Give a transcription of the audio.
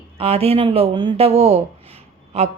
ఆధీనంలో ఉండవో.